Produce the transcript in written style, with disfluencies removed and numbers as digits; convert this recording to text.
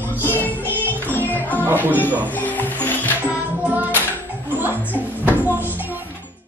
I'll put this one. What? Wash your.